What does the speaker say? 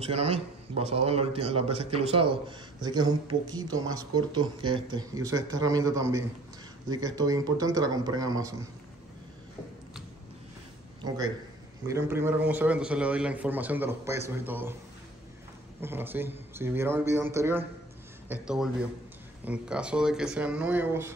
Funciona a mí, basado en las veces que lo he usado. Así que es un poquito más corto que este. Y usé esta herramienta también. Así que esto es bien importante, la compré en Amazon. Ok, miren primero cómo se ve, entonces le doy la información de los pesos y todo. Así, si vieron el video anterior, esto volvió. En caso de que sean nuevos,